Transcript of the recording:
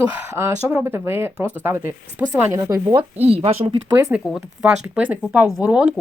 А що ви робите? Ви просто ставите посилання на той бот, і вашому підписнику, от ваш підписник попав в воронку.